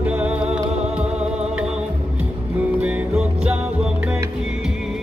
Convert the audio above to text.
胸のざわめき。